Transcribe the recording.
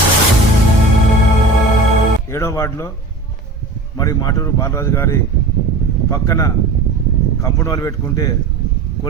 7వ వార్డులో మరి మాటూరు బాలరాజు గారి పక్కన కంపౌండ్ వాళ్ళు పెట్టుకుంటే.